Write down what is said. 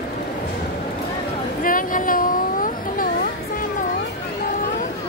Sagen hallo, hallo, hallo, hallo.